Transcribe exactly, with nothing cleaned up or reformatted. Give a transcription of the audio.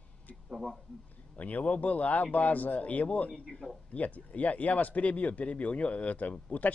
Диктовать. У него была база, его... Нет, я, я вас перебью, перебью. У него это, уточню.